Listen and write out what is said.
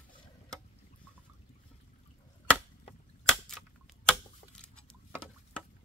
(no speech)